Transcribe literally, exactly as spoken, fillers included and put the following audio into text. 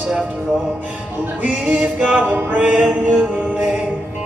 After all, but we've got a brand new name.